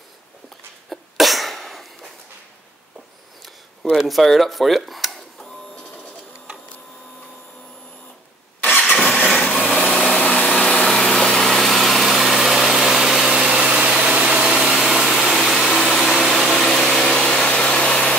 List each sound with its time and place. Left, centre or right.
0.8 s sneeze: centre
4.1 s speech: centre
8.6 s vehicle: left
8.9 s vehicle: centre
9.3 s a sound: centre
9.7 s a sound: left
10.0 s vacuum cleaner: centre
10.9 s engine: centre
13.5 s vehicle: right
14.4 s engine: centre
15.0 s vehicle: centre